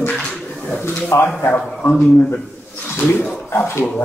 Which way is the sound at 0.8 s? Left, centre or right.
Left.